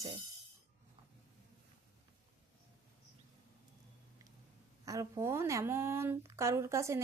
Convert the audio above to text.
আর phone এমন কারুর কাছে।